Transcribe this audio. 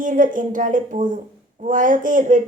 என்றாலே போதும், வாழ்க்கையில்.